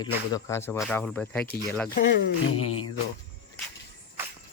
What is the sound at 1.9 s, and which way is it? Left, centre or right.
Speech, left.